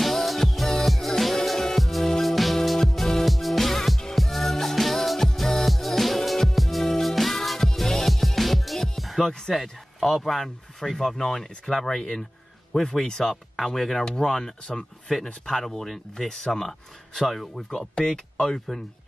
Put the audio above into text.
Like I said, our brand 359 is collaborating with WeSUP, and we're gonna run some fitness paddleboarding this summer. So we've got a big open